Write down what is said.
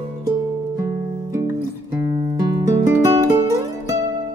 (no speech)